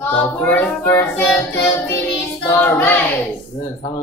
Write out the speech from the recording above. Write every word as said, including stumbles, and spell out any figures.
The first person to finish the race. 는 상을.